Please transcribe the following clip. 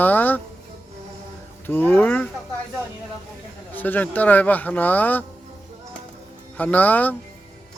하나, 둘, 세정이 따라해봐. 하나, 하나.